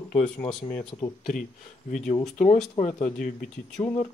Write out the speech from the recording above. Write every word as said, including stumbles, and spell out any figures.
То есть у нас имеется тут три видеоустройства. Это D V B T тюнер.